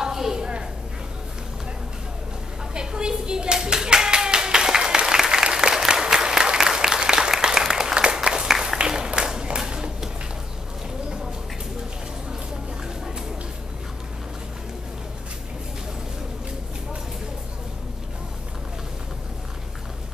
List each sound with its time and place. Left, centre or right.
0.0 s a sound: centre
2.7 s clapping: right
5.9 s applause: centre